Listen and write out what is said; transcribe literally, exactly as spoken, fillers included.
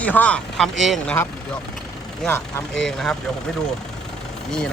ยี่ห้อทำเองนะครับ เดี๋ยว เนี่ยทำเองนะครับ เดี๋ยวผมให้ดู นี่